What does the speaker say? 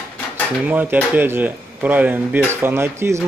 Снимать, опять же, правим без фанатизма.